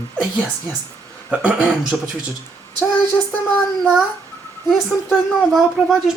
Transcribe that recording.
Ej, jest, jest. Muszę poćwiczyć. Cześć, jestem Anna. Jestem tutaj nowa, oprowadzisz